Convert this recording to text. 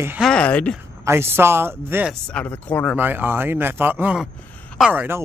Ahead, I saw this out of the corner of my eye, and I thought, oh, all right, I'll